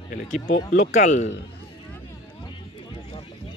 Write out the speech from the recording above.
El equipo local.